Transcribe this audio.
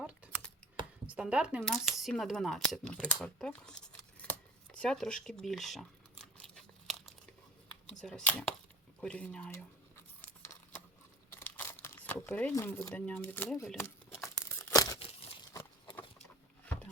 Карт. Стандартний у нас 7 на 12, наприклад, так? Ця трошки більша. Зараз я порівняю з попереднім виданням від Левелін.